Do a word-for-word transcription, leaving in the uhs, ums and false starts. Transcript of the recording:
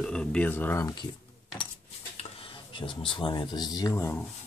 без рамки. Сейчас мы с вами это сделаем.